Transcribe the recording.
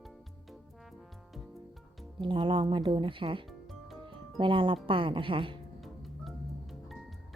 เดี๋ยวเราลองมาดูนะคะ เวลาเราปาดนะคะ